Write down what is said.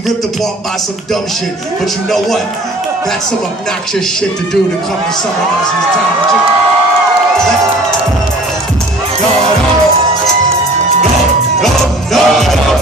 Ripped apart by some dumb shit. But you know what? That's some obnoxious shit to do to come to someone else's town. No, no, no, no, no.